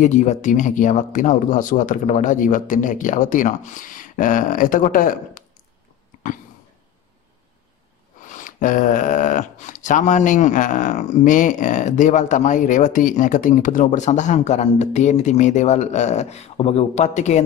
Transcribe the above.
ජීවත් වීමේ හැකියාවක් තියෙනවා. අවුරුදු 84කට වඩා ජීවත් වෙන්න හැකියාව තියෙනවා. එතකොට සාමාන්‍යයෙන් මේ දේවල් තමයි රේවති නැකතින් ඉපදුන ඔබට සඳහන් කරන්න තියෙන්නේ. ඉතින් මේ දේවල් ඔබගේ උප්පත්ති.